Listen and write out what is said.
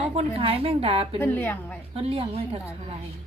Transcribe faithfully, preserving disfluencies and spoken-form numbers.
อ๋อเพิ่นขายแมงดาเป็น เพิ่นเลี้ยงไว้ เพิ่นเลี้ยงไว้ถ้าขาย